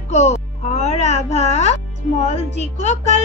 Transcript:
को और आभा स्मॉल जी को।